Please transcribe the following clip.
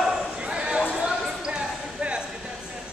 Good pass, good pass. Get that.